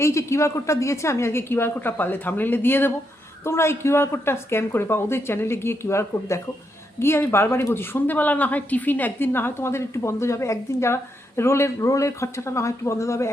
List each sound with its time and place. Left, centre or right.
0.0 s speech: left